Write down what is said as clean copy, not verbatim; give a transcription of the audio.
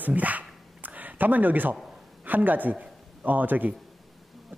다만 여기서 한 가지.